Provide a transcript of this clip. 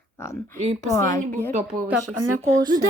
Ладно. І останній був Пайпер. Так, а на топовий ще всі. кого Ну.